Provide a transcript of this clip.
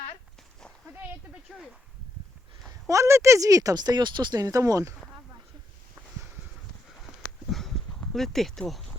Ходи, я тебе чую. Вон лети звітом, з тієї соснини, там вон. Ага, бачу. Лети то.